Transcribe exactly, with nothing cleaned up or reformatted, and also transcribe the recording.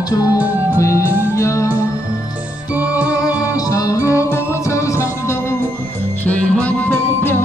终会扬。多少落寞惆怅都随晚风飘。